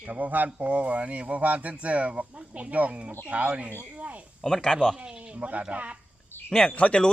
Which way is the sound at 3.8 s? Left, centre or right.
Right.